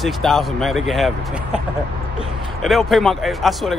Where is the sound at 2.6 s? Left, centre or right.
Centre.